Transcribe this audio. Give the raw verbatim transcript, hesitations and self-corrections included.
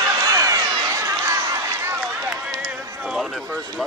On that first.